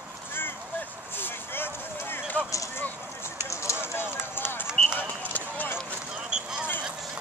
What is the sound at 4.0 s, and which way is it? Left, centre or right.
Run, left.